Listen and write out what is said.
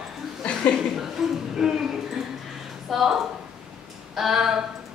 So,